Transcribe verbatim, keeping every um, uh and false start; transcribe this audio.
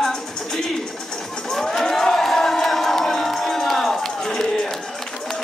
Три.